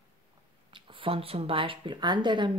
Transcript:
von zum Beispiel anderen.